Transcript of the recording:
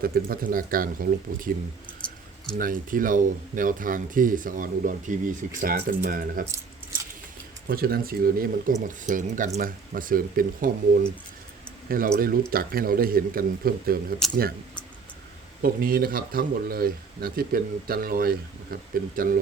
แต่เป็นพัฒนาการของหลวงปู่ทิม ในที่เราแนวทางที่สะออนอุดรทีวีศึกษากันมานะครับ เพราะฉะนั้นสิ่งเหล่านี้มันก็มาเสริมกันมาเสริมเป็นข้อมูล ให้เราได้รู้จักให้เราได้เห็นกันเพิ่มเติมนะครับเนี่ย พวกนี้นะครับทั้งหมดเลยนะที่เป็นจันลอยนะครับเป็นจันล